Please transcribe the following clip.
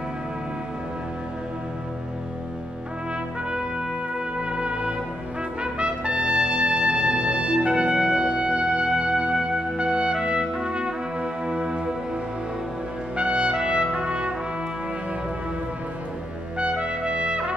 (no speech)